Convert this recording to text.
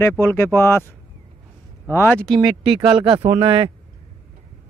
पुल के पास। आज की मिट्टी कल का सोना है।